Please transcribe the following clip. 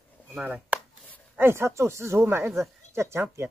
Mas, txhob tsuj siv zug mas ib ntsis coj ceev tias.